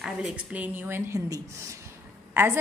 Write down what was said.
I will explain you in Hindi. As